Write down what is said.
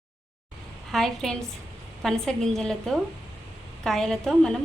Hi friends, పనస గింజలతో కాయలతో మనం.